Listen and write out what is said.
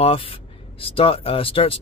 Off, start.